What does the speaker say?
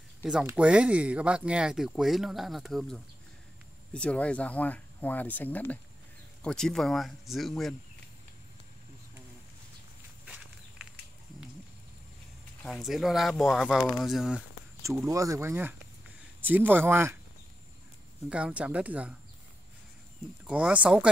Cái dòng quế thì các bác nghe từ quế nó đã là thơm rồi. Thì chiều đó thì ra hoa, hoa thì xanh ngắt này. Có 9 vòi hoa giữ nguyên. Hàng rễ nó đã bò vào trụ lũa rồi các bác nhá. 9 vòi hoa. Cao nó chạm đất rồi. Có 6 cây.